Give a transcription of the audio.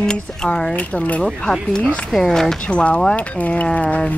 These are the little puppies. They're Chihuahua and